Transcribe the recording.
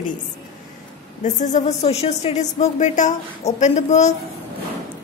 This is our social studies book, beta. Open the book.